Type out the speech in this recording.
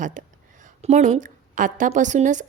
म्हणून आत्तापासूनच.